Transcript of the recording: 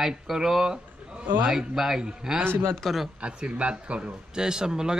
Like करो भाई भाई, हाँ? आशीर्वाद करो। आशीर्वाद करो। जय शम्भु।